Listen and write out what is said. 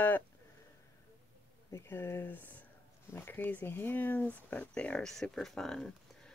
Because my crazy hands, but they are super fun.